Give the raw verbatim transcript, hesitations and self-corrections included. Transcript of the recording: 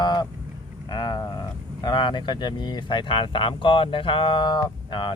บ อ่าข้างล่างนี่ก็จะมีใส่ถ่านสามก้อนนะครับอ่า